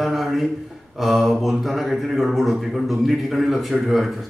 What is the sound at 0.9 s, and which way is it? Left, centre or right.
Speech, centre.